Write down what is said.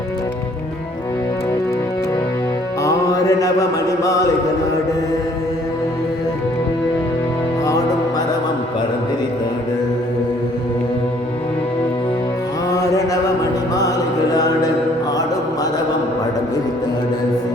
ஆரணவ மணிமாலைகளாட ஆடும் மரவம் பரந்திரித்தாட. ஆரணவ மணிமாலைகளாட ஆடும் மரவம் படம் விரித்தாட.